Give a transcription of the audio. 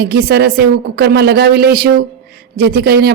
ઘી સરસ એવું કુકરમાં લગાવી લઈશું, જેથી કરીને.